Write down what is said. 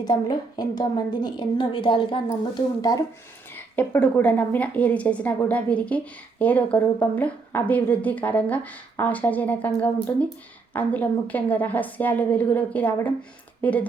జీవితంలో ఎంతోమందిని ఎన్నో విధాలుగా నమ్ముతూ ఉంటారు. ఎప్పుడు కూడా నమ్మిన ఏది చేసినా కూడా వీరికి ఏదో ఒక రూపంలో అభివృద్ధికరంగా ఆశాజనకంగా ఉంటుంది. అందులో ముఖ్యంగా రహస్యాలు వెలుగులోకి రావడం, వీరి.